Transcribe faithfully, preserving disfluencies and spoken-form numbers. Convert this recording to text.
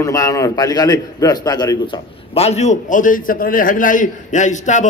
महानगरपालिकाले व्यवस्था गरेको छ। बालज्यू, औद्योगिक क्षेत्रले हामीलाई यहाँ स्टाफ।